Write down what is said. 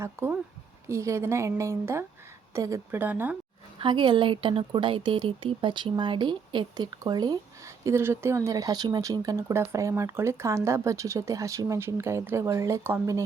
ಸಾಕು. ಈಗ ಇದನ್ನು ಎಣ್ಣೆಯಿಂದ ತೆಗೆದುಬಿಡೋಣ. ಹಾಗೆ ಎಲ್ಲ ಹಿಟ್ಟನ್ನು ಕೂಡ ಇದೇ ರೀತಿ ಬಜ್ಜಿ ಮಾಡಿ ಎತ್ತಿಟ್ಕೊಳ್ಳಿ. ಇದ್ರ ಜೊತೆ ಒಂದೆರಡು ಹಸಿಮೆಣಸಿನ್ಕಾಯನ್ನು ಕೂಡ ಫ್ರೈ ಮಾಡ್ಕೊಳ್ಳಿ. ಕಾಂದಾ ಬಜ್ಜಿ ಜೊತೆ ಹಸಿಮೆಣಸಿನ್ಕಾಯಿ ಇದ್ದರೆ ಒಳ್ಳೆ ಕಾಂಬಿನೇಷನ್.